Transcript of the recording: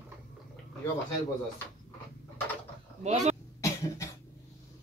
یا بخیر باز است. باز.